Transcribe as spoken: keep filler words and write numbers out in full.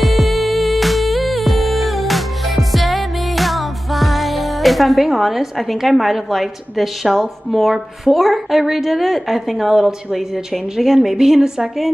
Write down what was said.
Set me on fire. If I'm being honest, I think I might have liked this shelf more before I redid it. I think I'm a little too lazy to change it again, maybe in a second.